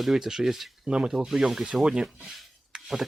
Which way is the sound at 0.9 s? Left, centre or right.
Right.